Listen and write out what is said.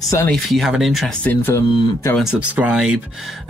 Certainly, if you have an interest in them, go and subscribe.